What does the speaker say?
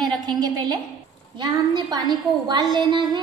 रखेंगे पहले। यहाँ हमने पानी को उबाल लेना है।